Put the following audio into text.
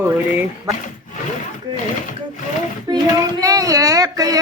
એક એક.